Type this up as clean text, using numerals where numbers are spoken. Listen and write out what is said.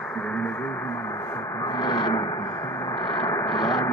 Mwalimu Zoezi Mama Kamanda.